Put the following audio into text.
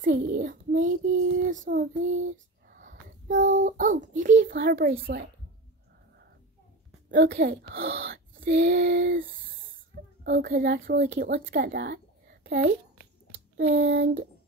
See, maybe some of these. No. Oh, maybe a flower bracelet. Okay. This. Okay, that's really cute. Let's get that. Okay. And